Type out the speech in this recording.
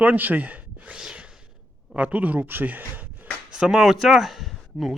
Тонший, а тут грубший. Сама оця, ну,